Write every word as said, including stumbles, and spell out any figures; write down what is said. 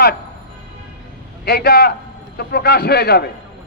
এইটা তো প্রকাশ হয়ে যাবে।